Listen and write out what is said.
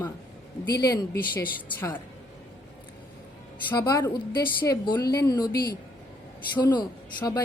দিলেন বিশেষ ছাড়। সবার উদ্দেশ্যে বললেন নবী, শোনো সবাই।